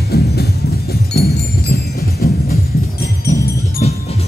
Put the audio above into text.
(no speech)